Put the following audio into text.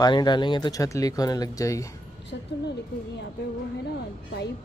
पानी डालेंगे तो छत लीक होने लग जाएगी। छत तो ना लीक होगी, यहाँ पे वो है ना पाइप।